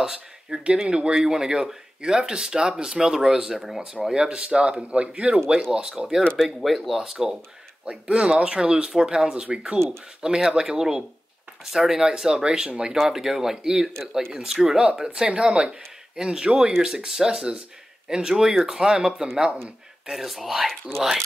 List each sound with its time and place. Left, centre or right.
0.0 s speech: centre
6.3 s speech: centre
7.8 s speech: right
13.1 s speech: centre
20.1 s speech: centre